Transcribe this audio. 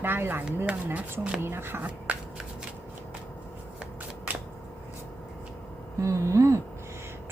ได้หลายเรื่องนะ ช่วงนี้นะคะ